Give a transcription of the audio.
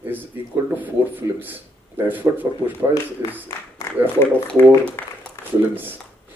Is equal to 4 films. The effort for Pushpa is effort of 4 films.